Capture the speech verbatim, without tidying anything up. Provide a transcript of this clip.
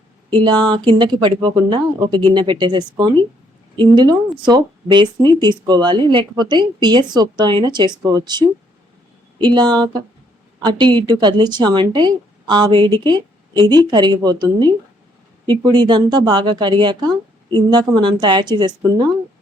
ఇలా కిందకి పడిపోకుండా ఒక గిన్నె పెట్టేసేసుకొని ఇందులో సోప్ బేస్ని తీసుకోవాలి, లేకపోతే పిఎస్ సోప్తో అయినా చేసుకోవచ్చు. ఇలా అటు ఇటు కదిలించామంటే ఆ వేడికే ఇది కరిగిపోతుంది. ఇప్పుడు ఇదంతా బాగా కరిగాక ఇందాక మనం తయారు చేసేసుకున్న.